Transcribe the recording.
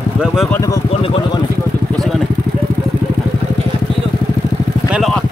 Weh, weh, kok ni, kok ni, kok ni, kok ni. Kursi kok ni. Belok.